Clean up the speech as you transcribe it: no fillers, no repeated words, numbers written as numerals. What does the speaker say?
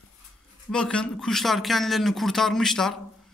Bakın kuşlar kendilerini kurtarmışlar.